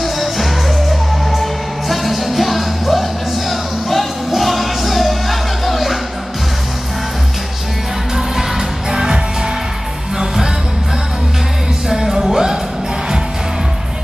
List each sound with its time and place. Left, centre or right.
0.0 s music: centre
8.9 s music: right
11.9 s music: centre